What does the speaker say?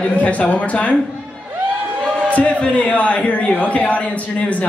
Didn't catch that one more time. Tiffany, oh, I hear you. Okay, audience, your name is now.